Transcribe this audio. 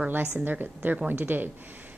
Lesson they're going to do.